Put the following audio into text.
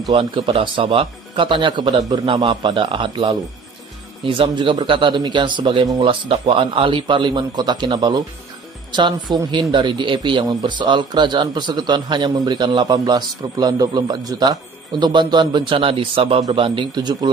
Bantuan kepada Sabah, katanya kepada Bernama pada Ahad lalu. Nizam juga berkata demikian sebagai mengulas dakwaan ahli Parlimen Kota Kinabalu, Chan Foong Hin dari DAP yang mempersoal kerajaan persekutuan hanya memberikan 18.24 juta untuk bantuan bencana di Sabah berbanding 78